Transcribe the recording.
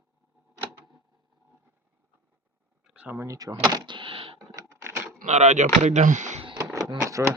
Так само нічого. На радіо прийдемо. Настрою.